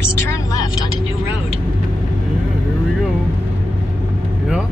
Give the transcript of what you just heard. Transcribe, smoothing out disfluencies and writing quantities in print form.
Turn left onto New Road. Yeah, here we go. Yeah.